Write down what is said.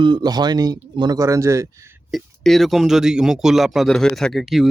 হয়নি, মনে করেন যে এরকম যদি মুকুল আপনাদের হয়ে থাকে, কি।